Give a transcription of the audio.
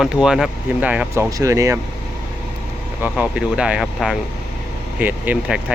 ทัวร์นะครับพิมพ์ได้ครับ2ชื่อนี้ครับ แล้วก็เข้าไปดูได้ครับทาง เพจ M-Track.